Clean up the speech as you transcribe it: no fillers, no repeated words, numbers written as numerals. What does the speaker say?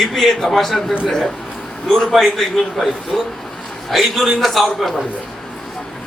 GPA ತಮಾಷೆ ಅಂತಂದ್ರೆ 100 ರೂಪಾಯಿಯಿಂದ 200 ರೂಪಾಯಿ ಇತ್ತು, 500ರಿಂದ 1000 ರೂಪಾಯಿ ಮಾಡಿದ್ದಾರೆ.